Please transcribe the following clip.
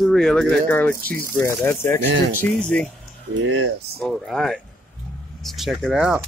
Look at that garlic cheese bread. That's extra cheesy. Yes. All right. Let's check it out.